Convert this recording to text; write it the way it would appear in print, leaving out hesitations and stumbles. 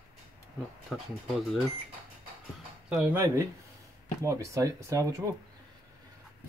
Not touching positive. So maybe, might be salvageable.